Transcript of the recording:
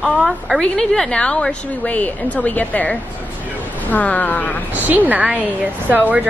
Off. Are we gonna do that now or should we wait until we get there? It's up to you. She nice. So we're